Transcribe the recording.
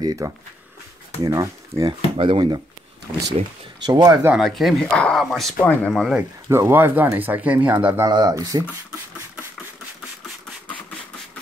Radiator, you know, yeah, by the window, obviously. So what I've done, I came here, my spine and my leg. Look, what I've done is I came here and I've done like that, you see?